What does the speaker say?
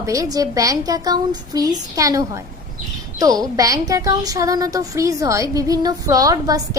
যে bank account freeze কেন হয়। তো ব্যাংক অ্যাকাউন্ট সাধারণত ফ্রিজ হয় বিভিন্ন ফ্রড বা।